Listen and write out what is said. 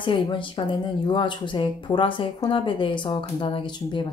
안녕하세요. 이번 시간에는 유화 조색, 보라색 혼합에 대해서 간단하게 준비해봤습니다.